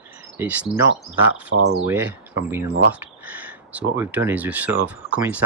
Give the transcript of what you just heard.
It's not that far away from being in the loft. So what we've done is we've sort of come inside.